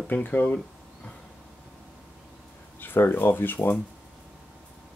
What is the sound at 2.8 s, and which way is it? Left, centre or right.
Speech, left.